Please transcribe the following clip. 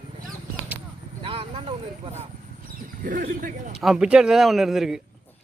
அவன் பிச்சை எடுத்தா தான் ஒன்று இருந்திருக்கு.